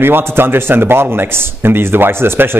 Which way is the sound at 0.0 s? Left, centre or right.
Right.